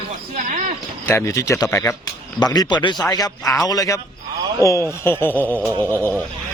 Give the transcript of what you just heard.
แต้มอยู่ที่7-8ครับบักดีเปิดด้วยซ้ายครับเอาเลยครับ โอ้โห